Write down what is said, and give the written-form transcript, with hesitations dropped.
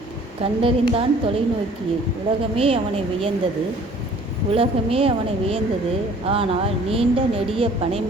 கண்டறிந்தான் தொலைநோக்கியை. உலகமே அவனை வியந்தது. உலகமே அவனை வியந்தது. ஆனால் நீண்ட நெடிய பனை.